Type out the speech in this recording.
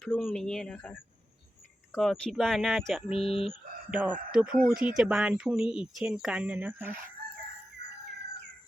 พรุ่งนี้นะคะ ก็คิดว่าน่าจะมีดอกตัวผู้ที่จะบานพรุ่งนี้อีกเช่นกันนะคะ